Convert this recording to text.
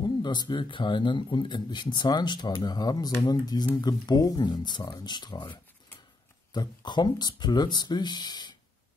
Dass wir keinen unendlichen Zahlenstrahl mehr haben, sondern diesen gebogenen Zahlenstrahl. Da kommt plötzlich